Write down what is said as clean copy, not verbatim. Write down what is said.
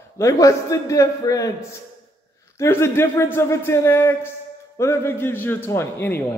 Like, what's the difference? There's a difference of a 10x. What if it gives you a 20? Anyway.